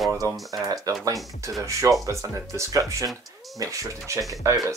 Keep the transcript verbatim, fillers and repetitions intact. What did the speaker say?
For them. Uh, the link to their shop is in the description. Make sure to check it out. It's